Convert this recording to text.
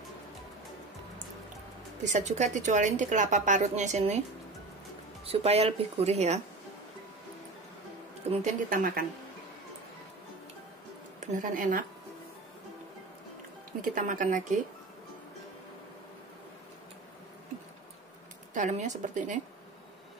Bisa juga dicualin di kelapa parutnya sini supaya lebih gurih ya. Kemudian kita makan. Beneran enak. Ini kita makan lagi. Dalamnya seperti ini.